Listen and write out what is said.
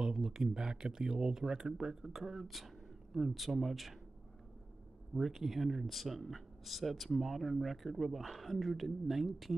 Love looking back at the old record breaker cards. Learned so much. Rickey Henderson sets modern record with 119.